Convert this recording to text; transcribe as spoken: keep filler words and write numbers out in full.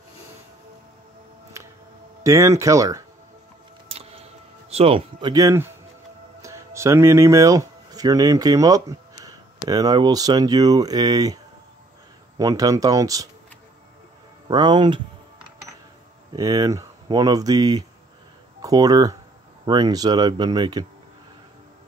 Dan Keller. So, again, send me an email if your name came up, and I will send you a one tenth ounce round and one of the quarter rings that I've been making.